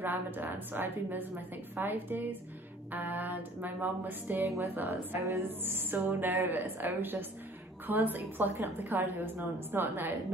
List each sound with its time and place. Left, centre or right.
0.0 s a woman's voice: right